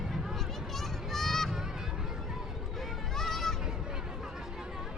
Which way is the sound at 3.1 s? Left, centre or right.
Centre.